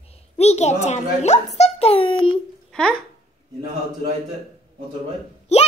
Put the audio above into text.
We get to have lots of fun. Huh? You know how to ride the motorbike?